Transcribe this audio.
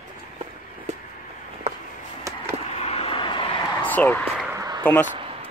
So, Thomas.